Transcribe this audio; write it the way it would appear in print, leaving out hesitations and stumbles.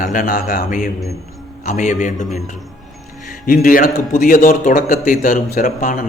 நல்லனாக அமைய வேண்டும் என்று. இன்று எனக்கு புதியதோர் தொடக்கத்தை தரும் சிறப்பான.